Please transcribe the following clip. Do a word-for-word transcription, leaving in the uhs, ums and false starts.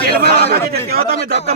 જેલમાં લાવવાની છે, ત્યાં તમે ધક્કા.